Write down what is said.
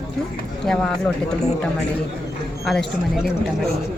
ಯಾವಾಗಲೂ ಹೊಟ್ಟೆ ತುಂಬ ಊಟ ಮಾಡಿ, ಆದಷ್ಟು ಮನೇಲಿ ಊಟ ಮಾಡಿ.